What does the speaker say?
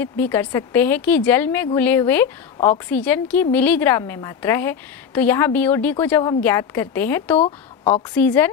भी कर सकते हैं कि जल में घुले हुए ऑक्सीजन की मिलीग्राम में मात्रा है। तो यहाँ BOD को जब हम ज्ञात करते हैं तो ऑक्सीजन।